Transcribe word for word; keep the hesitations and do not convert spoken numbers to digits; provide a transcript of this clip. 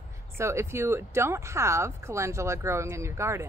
So if you don't have calendula growing in your garden,